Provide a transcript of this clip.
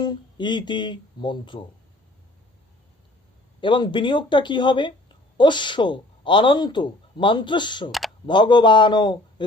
ইতি মন্ত্র। এবং বিনিয়োগটা কি হবে? অস্য অনন্ত মন্ত্রস্য ভগবান।